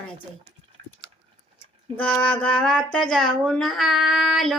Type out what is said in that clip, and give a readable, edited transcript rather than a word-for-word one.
म्हणायचंय. गावागावात जाऊन आलो.